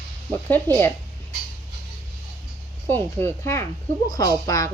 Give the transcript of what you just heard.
บักเขือเทศฟงถืกคาง คือบ่เข้าปาก